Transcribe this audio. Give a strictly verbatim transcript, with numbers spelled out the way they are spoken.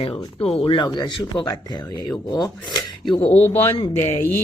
또 올라오기가 쉬울 것 같아요. 예, 요거 요거 오 번, 네, 이.